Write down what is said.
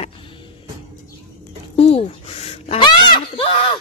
Lahap banget.